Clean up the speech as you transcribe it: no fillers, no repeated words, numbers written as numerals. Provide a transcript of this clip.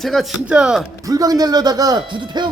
제가 진짜 불강 내려다가 구두 태워.